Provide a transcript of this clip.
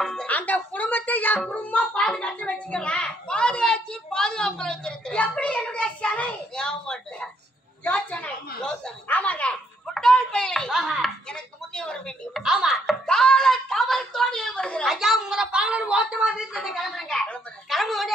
அந்த குடும்பத்தை என் குடும்பமா பாதுகாத்து வச்சுக்கிறேன். பாதுகாச்சு பாதுகாப்புல வச்சிருக்கிறேன். எப்படி என்னுடைய சனை யோசனை? யோசனை. ஆமாங்க. முட்டாள் பயலை எனக்கு முன்னே வர வேண்டும். ஆமா. கால தாமதத்தோடு வருகிறார். ஐயா உங்களை பார்க்கணும் ஓட்டமா வீட்டுல கிளம்புறேங்க. கிளம்பு.